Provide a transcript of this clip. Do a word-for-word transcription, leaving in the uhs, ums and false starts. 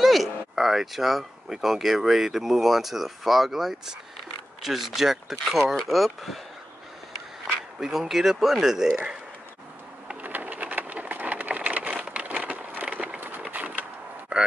Lit. Alright, y'all, we gonna get ready to move on to the fog lights. Just jack the car up. We gonna get up under there. Alright.